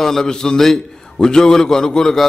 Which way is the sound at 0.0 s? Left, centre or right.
Centre.